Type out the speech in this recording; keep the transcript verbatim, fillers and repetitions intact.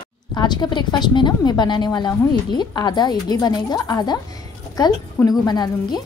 आज का ब्रेकफास्ट में ना मैं बनाने वाला हूँ इडली। आधा इडली बनेगा, आधा कल पुनुगु बना दूंगी।